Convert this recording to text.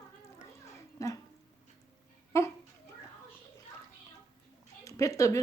นะ เผ็ดเติบอยู่.